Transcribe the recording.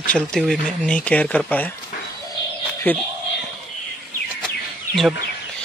चलते हुए मैं नहीं केयर कर पाया। फिर जब।